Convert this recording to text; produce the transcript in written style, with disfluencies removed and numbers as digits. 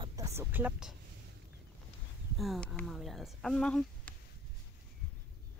Ob das so klappt. Einmal wieder alles anmachen.